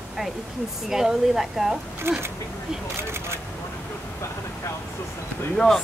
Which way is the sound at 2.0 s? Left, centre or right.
Right.